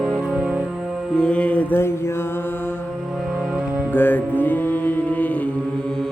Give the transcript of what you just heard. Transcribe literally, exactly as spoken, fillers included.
ஏதையா கதி.